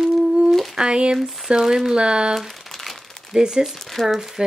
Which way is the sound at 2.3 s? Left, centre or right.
Centre.